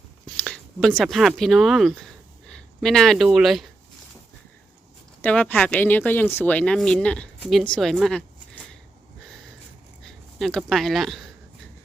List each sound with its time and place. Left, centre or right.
0.3 s speech: centre
5.2 s speech: centre
10.0 s speech: centre